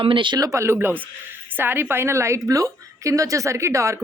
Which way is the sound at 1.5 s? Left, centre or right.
Right.